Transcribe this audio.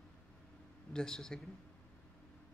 Just a second.